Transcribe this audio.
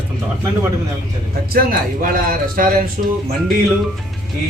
అట్లాంటి వాటి మీద ఎలా చర్యలు? ఖచ్చితంగా ఇవాళ రెస్టారెంట్స్, మండీలు, ఈ